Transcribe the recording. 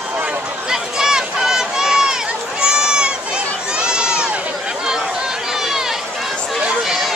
Let's go, Thomas! Let's go!